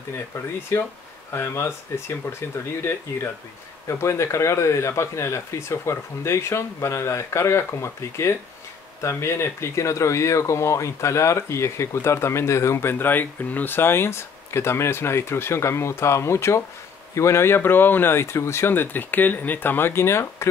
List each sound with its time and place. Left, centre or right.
1.3 s speech: left